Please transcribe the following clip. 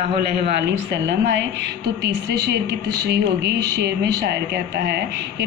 अलैहि वसल्लम आए। तो तीसरे शेर की तशरीह होगी। इस शेर में शायर कहता है कि।